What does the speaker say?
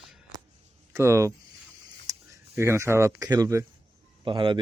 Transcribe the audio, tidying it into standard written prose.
তো এখানে সারা রাত খেলবে, পাহারা।